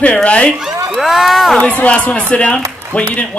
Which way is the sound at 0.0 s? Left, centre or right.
Left.